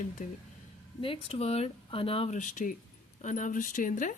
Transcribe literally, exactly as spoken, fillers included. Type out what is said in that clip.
ಹೇಳ್ತೀವಿ. Next word ಅನಾವೃಷ್ಟಿ. ಅನಾವೃಷ್ಟಿ ಅಂದರೆ.